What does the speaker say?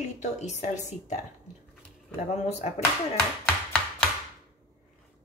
Y salsita. La vamos a preparar.